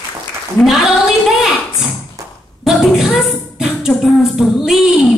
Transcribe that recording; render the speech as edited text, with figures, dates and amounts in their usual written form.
Not only that, but because Dr. Burns believed